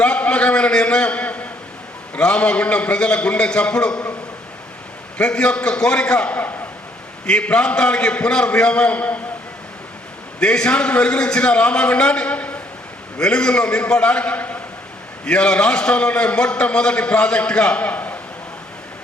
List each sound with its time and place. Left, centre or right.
0.0 s a man's voice: centre
5.1 s a man's voice: centre
10.4 s a man's voice: centre